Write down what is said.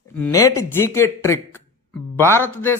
నేటి GK trick. భారతదేశ.